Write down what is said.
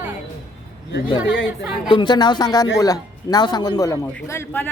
बरं. तुमचं नाव सांगा आणि बोला. नाव सांगून बोला मावशी. कल्पना.